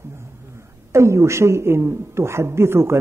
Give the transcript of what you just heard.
أي شيء تحدثك.